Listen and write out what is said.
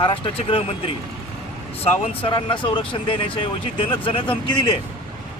महाराष्ट्राचे गृहमंत्री सावंत सरांना संरक्षण देण्याच्या ऐवजी देणं जण धमकी दिली आहे.